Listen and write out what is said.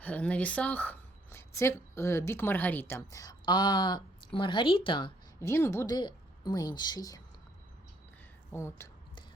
На вісах. Це Бік Маргарита. А Маргарита, він буде менший. От.